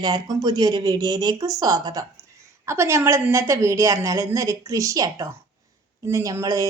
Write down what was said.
എല്ലാവർക്കും പുതിയൊരു വീഡിയോയിലേക്ക് സ്വാഗതം. അപ്പോൾ നമ്മൾ ഇന്നത്തെ വീഡിയോ പറഞ്ഞാൽ ഇന്നൊരു കൃഷിയാട്ടോ. ഇന്ന് നമ്മൾ